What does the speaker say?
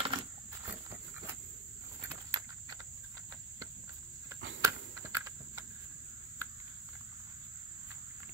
(no speech)